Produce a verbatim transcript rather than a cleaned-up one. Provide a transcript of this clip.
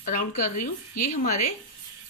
Round कर रही हूँ। ये हमारे।